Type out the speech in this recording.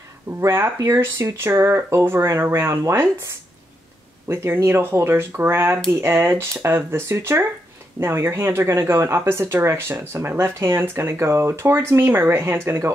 Wrap your suture over and around once. With your needle holders, grab the edge of the suture. Now your hands are going to go in opposite directions. So my left hand's going to go towards me, my right hand's going to go